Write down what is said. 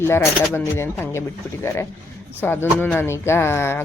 Pillar ಅಡ್ಡ ಬಂದಿದೆ ಅಂತ ಹಂಗೆ ಬಿಟ್ಬಿಟ್ಟಿದ್ದಾರೆ. ಸೊ ಅದನ್ನು ನಾನೀಗ.